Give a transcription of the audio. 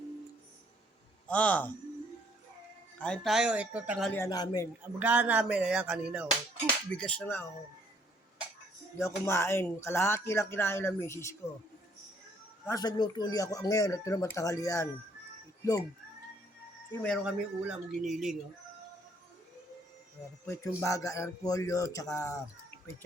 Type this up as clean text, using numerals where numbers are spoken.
Ah. Kain tayo, ito tanghalian namin. Ang bagaan namin, ayan kanina, oh. Bigas na nga, oh. Hindi ako kumain. Kalahati lang kinain ng misis ko. Tapos nagluto ulit ako. Ngayon, ito naman tanghalian. Itlog. Kasi meron kami ulam, giniling, oh. Pwede yung baga, repolyo, tsaka.